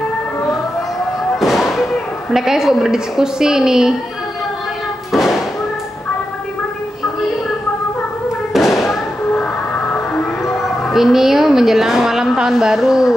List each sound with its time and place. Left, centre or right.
1.4 s fireworks: centre
2.3 s a woman's voice: centre
5.1 s thump: centre
8.5 s thump: centre
9.3 s a sound: left
10.6 s a woman's voice: centre